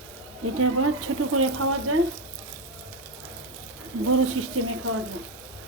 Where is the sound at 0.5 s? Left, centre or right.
Right.